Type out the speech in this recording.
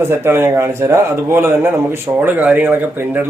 സെറ്റാണ് ഞാൻ കാണിച്ചു തരാം. അതുപോലെ തന്നെ നമുക്ക് ഷോള് കാര്യങ്ങളൊക്കെ പ്രിന്റഡ്.